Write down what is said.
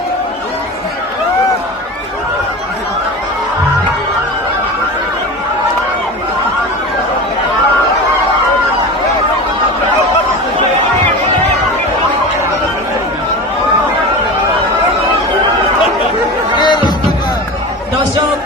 দর্শক।